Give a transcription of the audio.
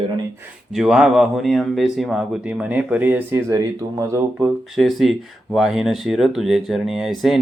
चरणी. जिव्हा वाहुनी अंबेसी मागुती मने परियसी, जरी तू मज उपक्षेसी वाहीन शिर तुझे चरणी. ऐसे.